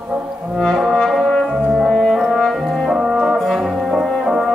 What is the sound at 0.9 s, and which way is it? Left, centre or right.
Brass instrument, centre.